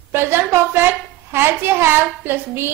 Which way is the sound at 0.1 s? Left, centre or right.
Right.